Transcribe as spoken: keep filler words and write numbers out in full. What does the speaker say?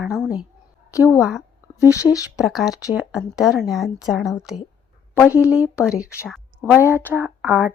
जाणवणे किंवा विशेष प्रकारचे अंतर्ज्ञान जाणवते. पहिली परीक्षा. वयाच्या आठ.